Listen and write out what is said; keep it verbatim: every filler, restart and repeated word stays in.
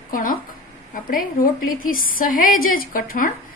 કણક આપણે રોટલીથી સહેજ જ કઠણ.